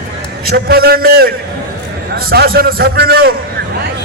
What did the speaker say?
చొప్పదండి శాసనసభ్యులు.